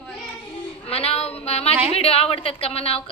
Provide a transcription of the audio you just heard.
म्हणाव, माझे व्हिडिओ आवडतात का म्हणाव.